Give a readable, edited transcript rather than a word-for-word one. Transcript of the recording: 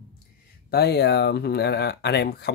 Tới anh em không.